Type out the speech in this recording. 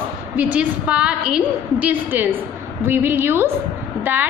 which is far in distance. We will use that.